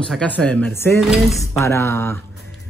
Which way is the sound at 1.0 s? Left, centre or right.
Centre.